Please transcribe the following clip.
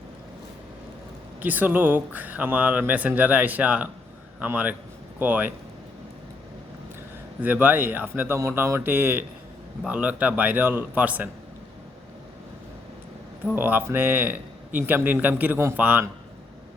কিছু লোক আমার মেসেঞ্জারে আইসা আমার কয় যে ভাই, আপনি তো মোটামুটি ভালো একটা ভাইরাল পারসন, তো আপনি ইনকাম টিনকাম কীরকম পান?